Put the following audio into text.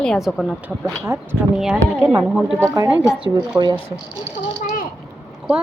এয়া জগন্নাথৰ প্ৰসাদ। আমি এয়া এনেকৈ মানুহক দিবৰ কাৰণে ডিষ্ট্ৰিবিউট কৰি আছোঁ। খোৱা।